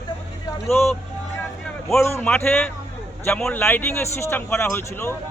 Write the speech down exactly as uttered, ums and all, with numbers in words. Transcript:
পুরো বড়ুর মাঠে যেমন লাইটিংয়ের সিস্টেম করা হয়েছিল।